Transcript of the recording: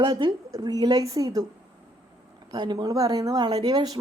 അത് റിയലൈസ് ചെയ്തു. അപ്പം അനുമോൾ പറയുന്നത് വളരെ വിഷമം.